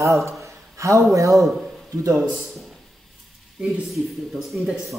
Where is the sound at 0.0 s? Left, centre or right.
Right.